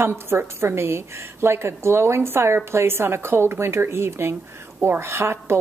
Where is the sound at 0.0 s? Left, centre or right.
Right.